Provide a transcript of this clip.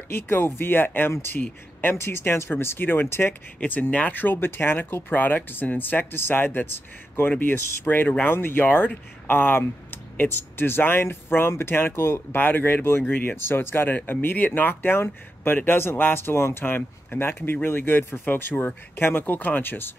Ecovia MT. MT stands for mosquito and tick. It's a natural botanical product. It's an insecticide that's going to be sprayed around the yard. It's designed from botanical biodegradable ingredients. So it's got an immediate knockdown, but it doesn't last a long time. And that can be really good for folks who are chemical conscious.